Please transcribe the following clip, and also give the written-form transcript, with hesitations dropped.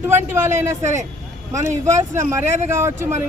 ఎటువంటి వాళ్ళైనా సరే మనం ఇవ్వాల్సిన మర్యాద కావచ్చు, మనం.